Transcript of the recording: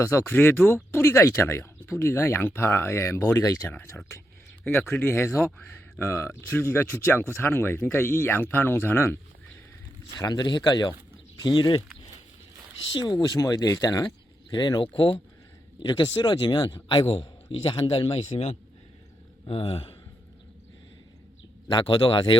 그래도 뿌리가 있잖아요. 뿌리가 양파의 머리가 있잖아, 저렇게. 그러니까 그리해서 줄기가 죽지 않고 사는 거예요. 그러니까 이 양파 농사는 사람들이 헷갈려. 비닐을 씌우고 심어야 돼, 일단은. 그래 놓고 이렇게 쓰러지면 아이고, 이제 한 달만 있으면 나 걷어가세요.